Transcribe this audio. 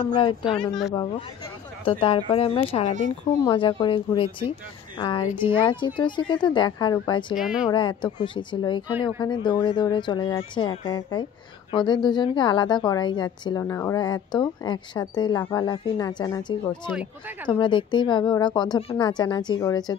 আমরাও একটু আনন্দ পাবো। তো তারপরে আমরা সারাদিন খুব মজা করে ঘুরেছি। আর জিয়া চিত্রশ্রীকে তো দেখার উপায় ছিল না, ওরা এত খুশি ছিল, এখানে ওখানে দৌড়ে দৌড়ে চলে যাচ্ছে একা একাই। ওদের দুজনকে আলাদা করাই যাচ্ছিল না, ওরা এত একসাথে লাফালাফি নাচানাচি করছিল। তোমরা দেখতেই পাবে ওরা কতটা নাচানাচি করেছে।